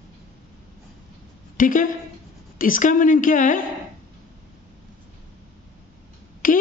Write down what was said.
ठीक है, तो इसका मीनिंग क्या है कि